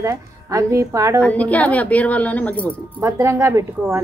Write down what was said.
అవి పాడవకుండా అందుకే అవి ఆ బీరువాల్లోనే మగ్గిపోతుంది. భద్రంగా పెట్టుకోవాలి.